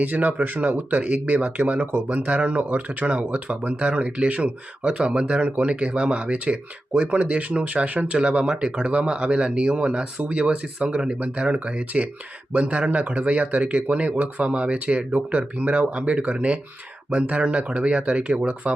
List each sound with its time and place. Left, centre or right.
0.0 s speech: right
10.8 s speech: centre
11.2 s speech: right